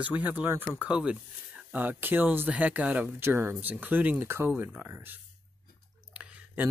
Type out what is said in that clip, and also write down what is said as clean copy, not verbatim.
As we have learned from COVID, kills the heck out of germs, including the COVID virus. And